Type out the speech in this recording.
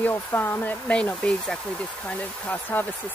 Your farm, and it may not be exactly this kind of cast harvest system.